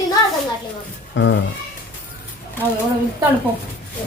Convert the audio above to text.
అర్థం కావట్లేదు మాకు. ఎవడో పిలుస్తాడు పో.